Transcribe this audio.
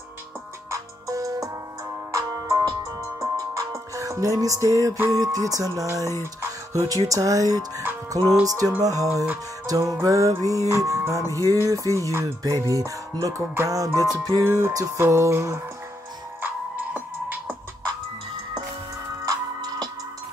Let me stay up with you tonight. Hold you tight, close to my heart. Don't worry, I'm here for you, baby. Look around, it's beautiful.